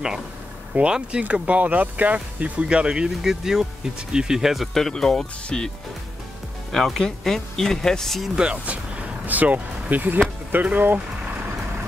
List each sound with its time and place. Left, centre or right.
0.7 s speech: right
3.2 s speech: centre
4.7 s speech: centre
6.7 s speech: centre
8.4 s speech: right